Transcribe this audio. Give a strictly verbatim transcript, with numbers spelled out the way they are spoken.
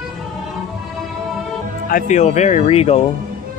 I feel very regal.